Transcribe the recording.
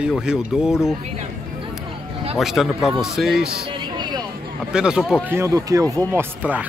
O Rio Douro, mostrando para vocês apenas um pouquinho do que eu vou mostrar.